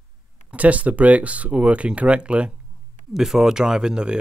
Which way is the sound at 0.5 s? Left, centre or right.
Right.